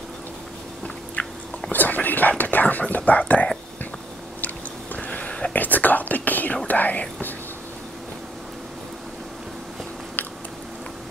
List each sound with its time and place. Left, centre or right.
1.2 s dog: left
1.7 s speech: left
4.9 s a sound: left
5.5 s whispering: left
6.7 s speech: left